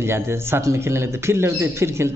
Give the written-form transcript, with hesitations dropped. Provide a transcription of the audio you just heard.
जाते, साथ में खेलने लगते, फिर लड़ते, फिर खेलते।